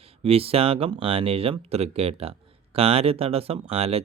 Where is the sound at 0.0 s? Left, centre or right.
Right.